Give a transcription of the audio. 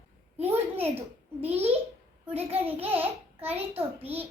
ಮೂರನೇದು, ಬಿಳಿ ಹುಡುಗನಿಗೆ ಕರಿಟೋಪಿ.